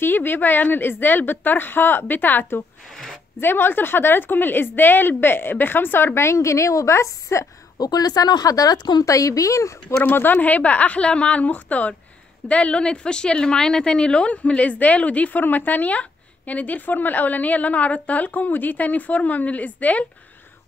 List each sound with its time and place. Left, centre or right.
0.0 s a woman's voice: left
2.9 s speech: centre
3.3 s a woman's voice: left
7.7 s speech: left
9.0 s speech: left
10.0 s a woman's voice: left